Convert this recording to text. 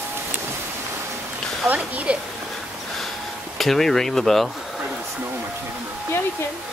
I want to eat it. Can we ring the bell? Afraid of the snow on my camera. Yeah, we can.